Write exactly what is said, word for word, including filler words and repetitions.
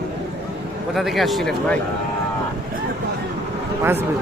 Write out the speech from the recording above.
কোথা থেকে আসছিলেন ভাই? পাঁচ।